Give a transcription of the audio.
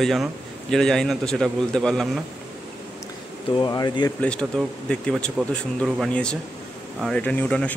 জানো, যেটা জানি না তো সেটা বলতে পারলাম না। তো আর এদিকের প্লেসটা তো দেখতে পাচ্ছ কত সুন্দর বানিয়েছে। আর এটা নিউটাউনের।